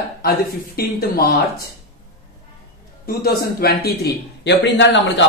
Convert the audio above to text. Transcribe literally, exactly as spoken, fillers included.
அது fifteenth March two thousand twenty three. எப்படி இருந்தாலும் நம்மளுக்கு.